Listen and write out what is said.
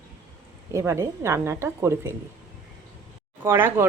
এবারে রান্নাটা করে ফেলি। কড়া।